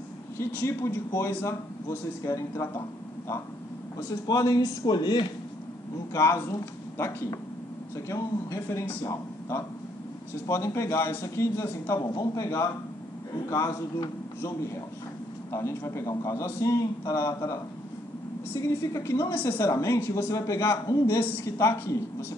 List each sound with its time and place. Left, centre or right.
0.4 s a man's voice: left
4.1 s a man's voice: left
6.1 s a man's voice: left
10.4 s a man's voice: left
15.5 s a man's voice: left
20.8 s a man's voice: left
21.5 s a man's voice: left